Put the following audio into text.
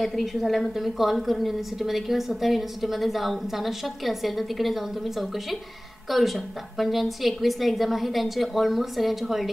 काहीतरी इश्यू झाल्यामुळे तुम्ही कॉल करून युनिव्हर्सिटीमध्ये किंवा स्वतः युनिव्हर्सिटीमध्ये जाणं शक्य असेल तर तिकडे जाऊन तुम्ही चौकशी करू शकता. पण ज्यांची 21ला एक्झाम आहे त्यांचे ऑलमोस्ट सगळ्यांचे हॉल.